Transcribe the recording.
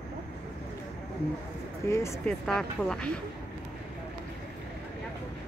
Espetacular.